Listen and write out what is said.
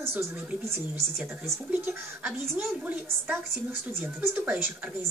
Созданный при 5 университетах республики, объединяет более 100 активных студентов, выступающих организаторов.